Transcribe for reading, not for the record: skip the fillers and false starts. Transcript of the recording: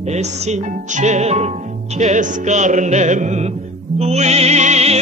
Էս ինչեր քեզ կառնեմ, դու։